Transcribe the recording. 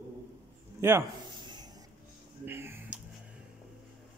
Yeah.